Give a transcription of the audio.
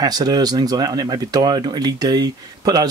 Capacitors and things like that on it, maybe diode or LED. Put those